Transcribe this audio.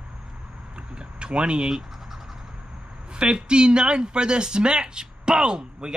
We got 28. 59 for this match. Boom! We